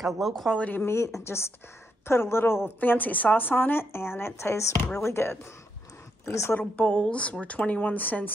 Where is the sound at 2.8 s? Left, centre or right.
Left.